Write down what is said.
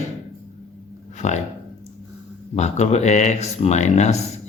5 ভাগ করবো x minus.